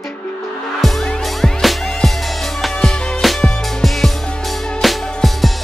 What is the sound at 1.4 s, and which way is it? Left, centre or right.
Music, centre.